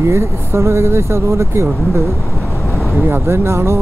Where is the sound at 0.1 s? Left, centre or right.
Right.